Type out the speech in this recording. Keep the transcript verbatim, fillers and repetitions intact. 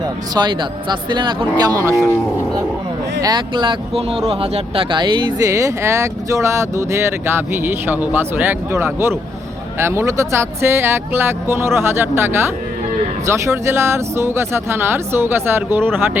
ছয় দাঁত। চাচ্ছিলেন এখন কেমন আসলে? এক লাখ পনেরো হাজার টাকা। এই যে এক জোড়া দুধের গাভী সহ বাছুর, এক জোড়া গরু, আহ, মূলত চাচ্ছে এক লাখ পনেরো হাজার টাকা। যশোর জেলার চৌগাছা থানার চৌগাছার গরুর হাটে।